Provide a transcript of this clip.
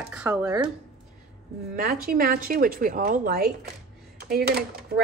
Color, matchy matchy, which we all like. And you're gonna